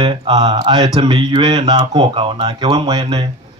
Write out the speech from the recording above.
Aete mĩio na akoka onake we mwene.